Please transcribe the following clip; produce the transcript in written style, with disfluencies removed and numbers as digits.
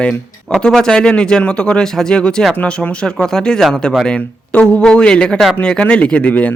অথবা চাইলে নিজের মতো করে সাজিয়ে গুছিয়ে আপনার সমস্যার কথাটি জানাতে পারেন। তো হুবহু এই লেখাটা আপনি এখানে লিখে দিবেন।